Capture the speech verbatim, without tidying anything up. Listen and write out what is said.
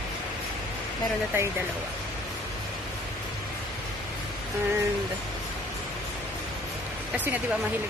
Meron na tayo dalawa. And, kasi nga di ba mahilig